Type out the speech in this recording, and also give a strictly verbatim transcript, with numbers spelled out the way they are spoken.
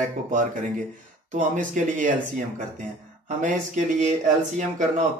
को पार करेंगे। तो हम इसके लिए L C M करते हैं। हमें इसके लिए L C M करना होता।